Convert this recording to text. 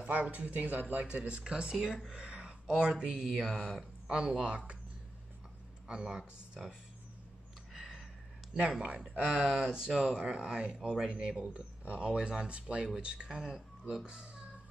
Final two things I'd like to discuss here are the unlock stuff. Never mind. So I already enabled always on display, which kind of looks.